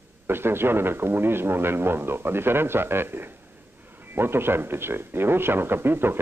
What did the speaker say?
L'estensione del comunismo nel mondo. La differenza è molto semplice. I russi hanno capito che